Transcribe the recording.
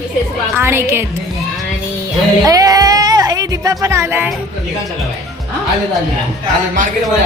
अनिकेत. आणि ए ए, दिप्या पण आलाय. आले आले आले मार्केटमध्ये.